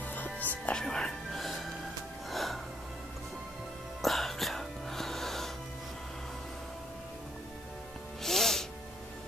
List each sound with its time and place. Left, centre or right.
0.0 s music: left
0.7 s music: centre
4.0 s music: centre
8.2 s music: centre